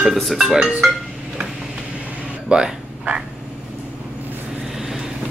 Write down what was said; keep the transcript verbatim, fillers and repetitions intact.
For the Six Flags. Bye. Bye.